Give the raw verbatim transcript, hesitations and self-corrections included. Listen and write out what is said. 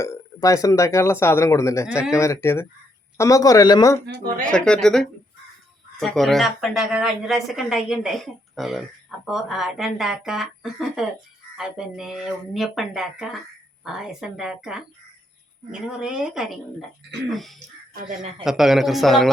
പായസം ഉണ്ടാക്കാനുള്ള സാധനം കൊടുന്നില്ലേ, ചക്ക വരട്ടിയത്. അമ്മ കൊറേ അല്ലേ അമ്മ ചക്ക വരട്ടിയത്? ഇപ്പൊ കൊറേ. അപ്പം ഉണ്ടാക്കാം. കഴിഞ്ഞ പ്രാവശ്യമൊക്കെ ഉണ്ടാക്കിണ്ടേ. അതാണ്. അപ്പൊ അട ഉണ്ടാക്കാം, അത് പിന്നെ ഉണ്ണിയപ്പം ഉണ്ടാക്കാം, പായസം ഉണ്ടാക്കാം, ഇങ്ങനെ കുറേ കാര്യങ്ങളുണ്ട്. അതന്നെ. അപ്പൊ അങ്ങനെയൊക്കെ സാധനങ്ങൾ.